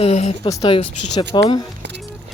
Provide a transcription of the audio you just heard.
Postoju z przyczepą.